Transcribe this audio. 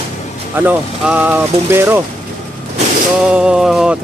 Bumbero. So,